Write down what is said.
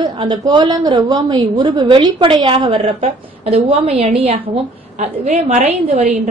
அந்த போலங்கிற உவமை உருபு வெளிப்படையாக வர்றப்ப அது உவமை அணியாகவும், அதுவே மறைந்து வருகின்ற.